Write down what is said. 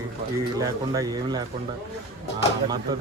ఈ లేకుండా ఏం లేకుండా మత.